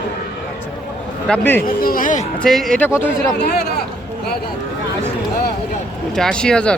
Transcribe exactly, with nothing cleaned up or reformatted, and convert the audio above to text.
আচ্ছা রাব্বি, আচ্ছা, এই- এটা কত হয়েছে রাব্বি? এটা আশি হাজার।